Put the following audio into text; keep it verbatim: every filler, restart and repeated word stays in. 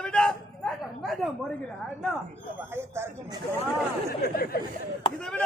விட என்னடா, என்னடா முறைக்கிற? என்ன? வாயை திறக்க முடியல. இதை விட.